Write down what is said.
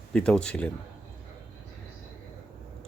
পিতাও ছিলেন।